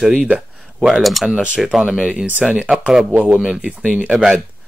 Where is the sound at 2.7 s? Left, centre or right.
Centre.